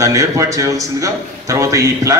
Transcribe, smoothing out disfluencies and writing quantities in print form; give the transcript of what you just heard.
దాన్ని ఏర్పాటు చేయవలసిందిగా, తర్వాత ఈ ప్లాన్.